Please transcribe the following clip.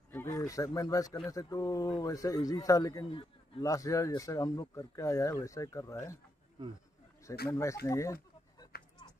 क्योंकि segment wise करने से तो वैसे इजी था, लेकिन लास्ट ईयर जैसे हम लोग करके आया है वैसे ही कर रहा है। सेगमेंट वाइज नहीं है।